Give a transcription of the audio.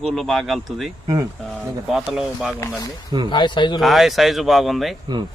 పూలు బాగా కలుతుంది, కోతలు బాగుందండి, కాయ సైజు బాగుంది.